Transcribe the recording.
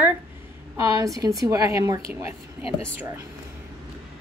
So you can see what I am working with in this drawer.